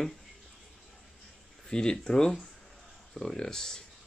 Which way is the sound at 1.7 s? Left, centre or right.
Centre.